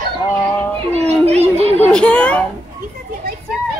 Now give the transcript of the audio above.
He says he likes your face.